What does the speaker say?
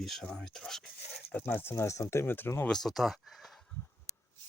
Більше навіть трошки. 15-17 см, ну, висота.